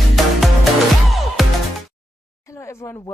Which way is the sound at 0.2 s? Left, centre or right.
Centre.